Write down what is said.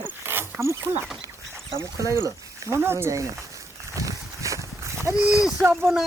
শামুক খোলা। শামুক খোলা এগুলো? আমি মনে হচ্ছে। জানি না। আরে সর্বনাশ।